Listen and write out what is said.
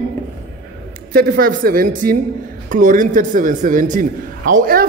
3517, chlorine 3717. However,